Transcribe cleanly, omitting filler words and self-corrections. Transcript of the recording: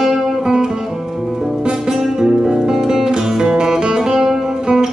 (no speech)